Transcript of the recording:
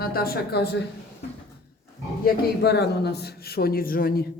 Наташа каже, який баран у нас Шоні Джоні.